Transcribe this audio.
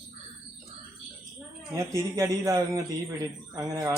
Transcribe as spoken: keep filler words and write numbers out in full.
ഞാൻ തിരിക്കടിയിലങ്ങ് തീ പിടി അങ്ങനെ.